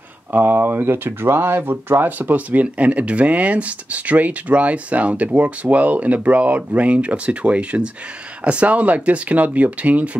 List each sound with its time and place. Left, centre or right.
0.3 s speech: right